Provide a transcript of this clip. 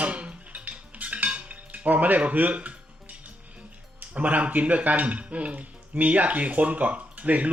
ออกมาได้ก็คือ เอามาทำกินด้วยกัน มีญาติกี่คนก็เลี้ยง